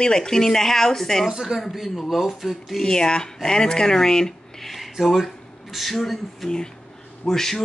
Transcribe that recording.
Like cleaning the house. It's also going to be in the low 50s. Yeah, and it's going to rain. So we're shooting. Yeah. We're shooting.